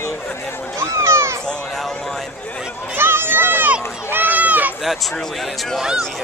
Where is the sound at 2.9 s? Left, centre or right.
Right.